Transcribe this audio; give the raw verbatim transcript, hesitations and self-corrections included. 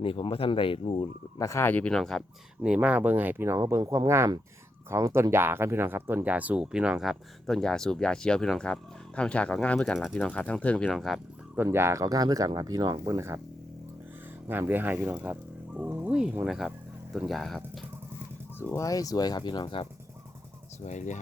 นี่ผมบ่ทันได้รู้ราคาอยู่พี่น้องครับ นี่มาเบิ่งให้พี่น้องมาเบิ่งความงามของต้นยากันพี่น้องครับต้นยาสูบพี่น้องครับต้นยาสูบยาเชียวพี่น้องครับธรรมชาติก็งามเหมือนกันล่ะพี่น้องครับทั้งเทิงพี่น้องครับต้นยาก็งามเหมือนกันล่ะพี่น้องเบิ่งนะครับ งามเด้อให้พี่น้องครับอุ้ยมึงนะครับต้นยาครับ สวยสวยครับพี่น้องครับ สวยเลย。